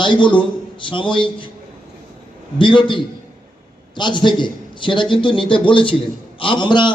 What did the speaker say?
তাই বলুন, সাময়িক বিরতি কাজ থেকে সেটা কিন্তু নিতে বলেছিলেন। আমরা।